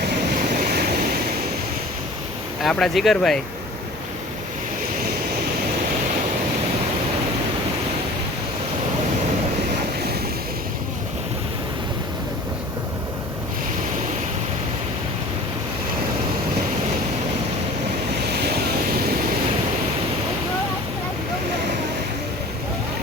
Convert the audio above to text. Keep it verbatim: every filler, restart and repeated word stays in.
આપણા જીગરભાઈ.